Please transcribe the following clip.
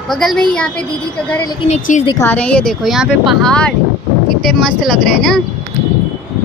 बगल में ही यहाँ पे दीदी का घर है, लेकिन एक चीज़ दिखा रहे हैं, ये देखो यहाँ पे पहाड़ कितने मस्त लग रहे हैं ना।